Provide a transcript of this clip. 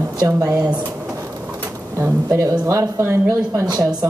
Joan Baez. But it was a lot of fun, really fun show, so.